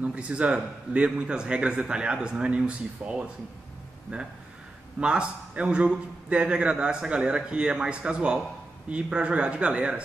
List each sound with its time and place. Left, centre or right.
0.0 s a man's voice: right